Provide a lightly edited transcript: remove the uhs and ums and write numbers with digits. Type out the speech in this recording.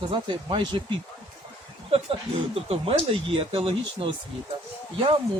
Сказати, майже піп. Тобто в мене є теологічна освіта. Я